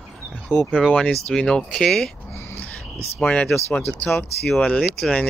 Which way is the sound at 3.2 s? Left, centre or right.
Centre.